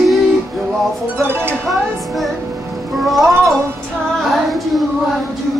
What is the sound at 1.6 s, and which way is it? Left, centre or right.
Speech, centre.